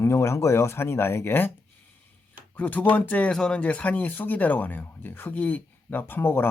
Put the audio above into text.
명령을 한 거예요. 산이 나에게. 그리고 두 번째에서는 이제 산이 쑥이 되라고 하네요. 이제 흙이나 파먹어라.